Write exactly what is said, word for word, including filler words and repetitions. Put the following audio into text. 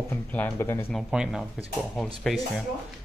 Open plan, but then there's no point now because you've got a whole space here.